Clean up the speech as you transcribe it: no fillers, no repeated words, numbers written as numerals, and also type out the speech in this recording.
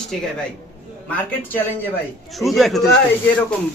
টাকায় ভাই, মার্কেট চ্যালেঞ্জে ভাই। শুধু 130 এই যে এরকম।